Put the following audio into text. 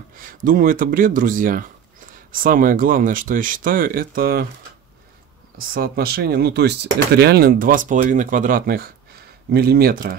Думаю, это бред, друзья. Самое главное, что я считаю, это соотношение, ну то есть это реально 2,5 квадратных миллиметра.